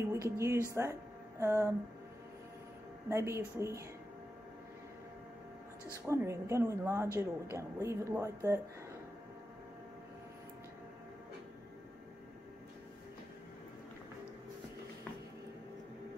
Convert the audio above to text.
We could use that. Maybe if we, I'm just wondering, we're going to enlarge it or we're going to leave it like that.